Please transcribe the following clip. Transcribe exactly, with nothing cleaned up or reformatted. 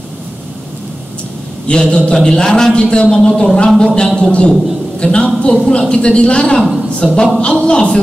Ya tuan-tuan, dilarang kita memotong rambut dan kuku. Kenapa pula kita dilarang? Sebab Allah.